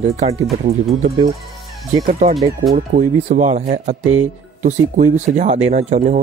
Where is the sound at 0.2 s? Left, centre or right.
Right.